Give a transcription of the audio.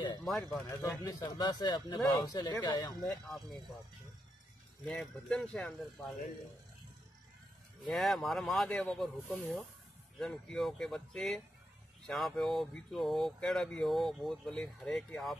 हमारी बात। मैं तो अपनी श्रद्धा से, अपने भाव से लेके आया हूँ। मैं आपने एक बात कहूँ, मैं वचन से अंदर पार नहीं जाऊँ। मैं हमारा महादेव बाबा हुक्म हो जन कियो के बच्चे सांप हो, बीचो हो, केड़ा भी हो, बहुत भले हरे की आप।